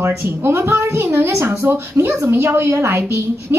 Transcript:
Team，我们 Power Team 呢就想说，你要怎么邀约来宾？你